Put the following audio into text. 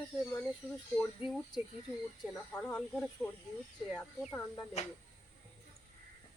মানে শুধু সর্দি উঠছে, কিছু উঠছে না, হল হল করে সর্দি উঠছে, এত ঠান্ডা লেগে।